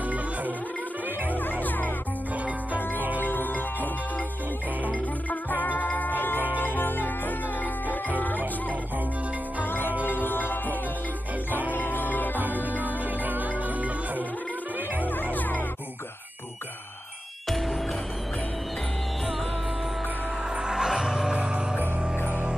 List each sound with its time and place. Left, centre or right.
1.3 s music: left
3.2 s music: left
5.3 s music: left
9.6 s music: left
12.7 s music: right
15.3 s music: left
17.5 s music: centre
20.6 s music: centre